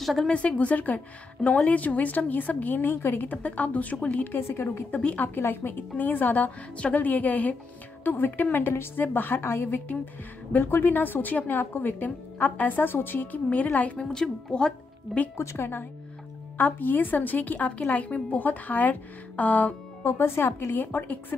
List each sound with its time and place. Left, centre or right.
0.0 s speech: centre
0.3 s a woman's voice: left
4.3 s a woman's voice: left
5.0 s a woman's voice: left
5.4 s a woman's voice: left
9.4 s a woman's voice: left
12.8 s a woman's voice: left
13.5 s a woman's voice: left
13.9 s a woman's voice: centre
15.3 s a woman's voice: left
16.5 s a woman's voice: left
20.1 s a woman's voice: left